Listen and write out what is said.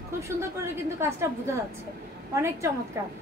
খুব সুন্দর করে কিন্তু কাজটা বোঝা যাচ্ছে, অনেক চমৎকার।